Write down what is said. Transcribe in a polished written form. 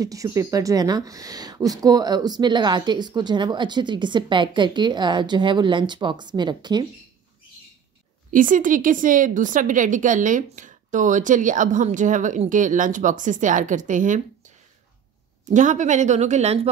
Tissue paper जो है ना उसको उसमें लगा के इसको जो है ना वो अच्छे तरीके से पैक करके जो है वो लंच बॉक्स में रखें। इसी तरीके से दूसरा भी रेडी कर लें। तो चलिए अब हम जो है वो इनके लंच बॉक्सेस तैयार करते हैं। यहाँ पे मैंने दोनों के लंच